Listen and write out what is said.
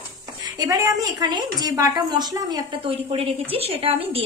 এবারে আমি এখানে যে বাটা মশলা আমি একটা তৈরি করে রেখেছি সেটা আমি দিয়ে